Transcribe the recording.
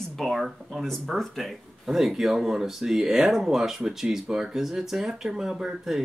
Bar on his birthday. I think y'all want to see Adam wash with cheese bar because it's after my birthday.